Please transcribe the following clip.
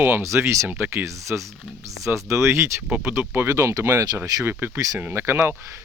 Вам за 8 такий заздалегідь повідомте менеджера, що ви підписані на канал.